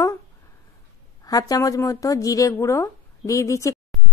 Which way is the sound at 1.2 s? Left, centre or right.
Left.